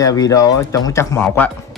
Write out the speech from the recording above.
Video trong cái track 1 á.